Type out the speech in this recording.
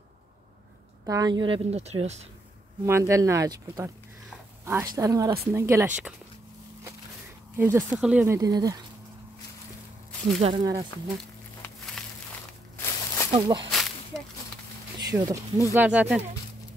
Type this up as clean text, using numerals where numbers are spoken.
Dağın yörebinde oturuyoruz. Mandalina ağacı buradan. Ağaçların arasından gel aşkım. Evde sıkılıyor Medine'de. Muzların arasından. Allah. Düşüyorduk. Muzlar zaten.